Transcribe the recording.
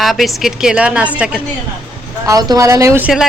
Biscuit केलं, नाश्ता केला. अहो, तुम्हाला लय उशीर.